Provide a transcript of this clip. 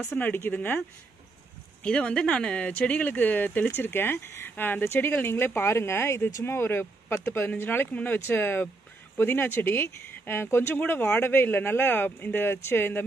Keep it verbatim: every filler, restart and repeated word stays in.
வாசனை அடிக்குதுங்க. இதை வந்து நான் செடிகளுக்கு தெளிச்சிருக்கேன். அந்த செடிகள் நீங்களே பாருங்கள். இது சும்மா ஒரு பத்து பதினஞ்சு நாளைக்கு முன்னே வச்ச புதினா செடி. கொஞ்சம் கூட வாடவே இல்லை. நல்லா இந்த செ இந்த.